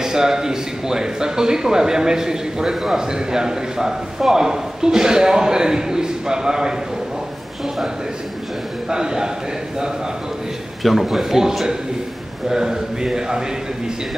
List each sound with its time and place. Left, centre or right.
0.0 s a man's voice: centre
8.9 s a man's voice: centre
10.8 s a man's voice: centre